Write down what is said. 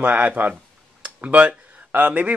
My iPod. But maybe.